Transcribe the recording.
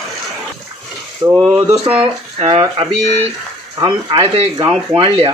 तो दोस्तों अभी हम आए थे गांव पुआंडलिया।